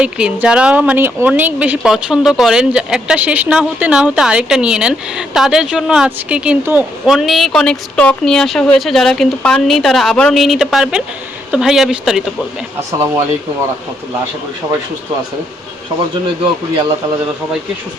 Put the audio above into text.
Cream যারা মানে অনেক বেশি পছন্দ করেন, যে একটা শেষ না হতে না হতে আরেকটা নিয়ে নেন, তাদের জন্য আজকে কিন্তু অনেক অনেক স্টক নিয়ে আসা হয়েছে। যারা কিন্তু পাননি তারা আবারও নিয়ে নিতে পারবেন। তো ভাইয়া বিস্তারিত বলবে। আসসালামু আলাইকুম রহমতুল্লাহ। আশা করি সবাই সুস্থ আছেন। সবার জন্য দোয়া করি আল্লাহ তাআলা যেন সবাইকে সুস্থ।